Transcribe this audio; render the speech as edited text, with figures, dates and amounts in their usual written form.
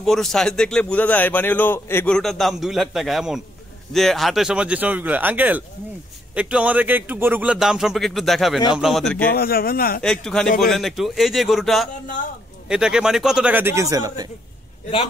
গরুর সাইজ দেখলে বোঝা যায় মানে হলো এই গরুটার দাম 2 লাখ টাকা, এমন যে হাটের সময় যে সময়। আঙ্কেল একটু আমাদেরকে একটু গরুগুলোর দাম সম্পর্কে একটু দেখাবেন, আমরা আমাদেরকে বলা যাবে না, একটুখানি বলেন একটু। এই যে গরুটা, এটাকে মানে কত টাকা দিয়ে কিনছেন আপনি? দাম?